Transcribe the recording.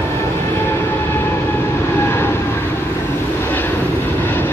(no speech)